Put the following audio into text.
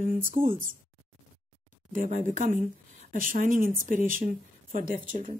In schools, thereby becoming a shining inspiration for deaf children.